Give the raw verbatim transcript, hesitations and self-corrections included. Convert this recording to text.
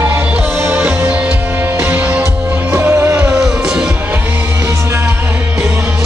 Oh, tonight's not gonna.